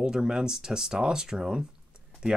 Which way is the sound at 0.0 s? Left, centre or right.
Centre.